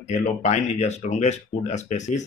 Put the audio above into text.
Yellow pine is the strongest wood species.